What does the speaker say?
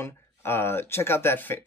Check out that.